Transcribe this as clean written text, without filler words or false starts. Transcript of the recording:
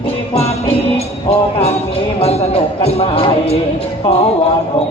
มีความดีโอกาสนี้มาสนุกกันใหม่ ขอวอนองค์